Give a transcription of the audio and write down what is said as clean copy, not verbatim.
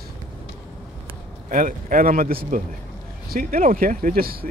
And I'm a disability. See, they don't care. They just,